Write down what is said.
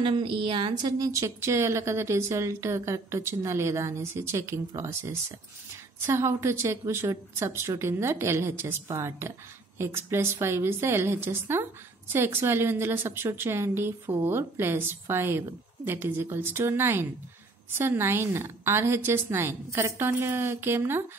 మనం ఈ ఆన్సర్ని check చేయాలి కదా, result correct వచ్చిందా లేదా అనేసి checking process. So how to check? We should substitute in that LHS part. X plus 5 is the LHS నా. So X value ఇందులో substitute చేయండి. 4 plus 5, that is equals to 9. So 9, RHS 9, correct only came నా.